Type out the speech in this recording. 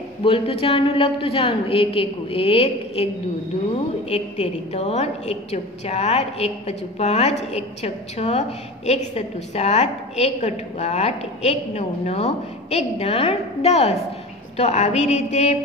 બોલતું જવાનું, લખતું જવાનું. એક એકુ એક, એક દુ દુ, એક તેરી ત્રણ, એક ચોક ચાર, એક પચું પાંચ, એક છક છ, એક સતુ સાત, એક અઠું આઠ, એક નવ નવ, એક દાણ 10. તો આવી રીતે.